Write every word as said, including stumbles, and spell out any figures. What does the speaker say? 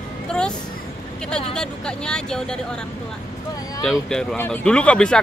Terus kita juga dukanya jauh dari orang tua. Jauh dari orang tua. Dulu kok bisa?